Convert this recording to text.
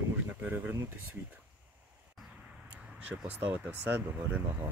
Можна перевернути світ. Щоб поставити все догори ногами.